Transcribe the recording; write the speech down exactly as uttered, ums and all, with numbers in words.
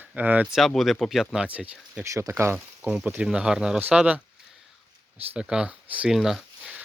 Е, Ця буде по п'ятнадцять, якщо така кому потрібна гарна розсада. Ось така сильна.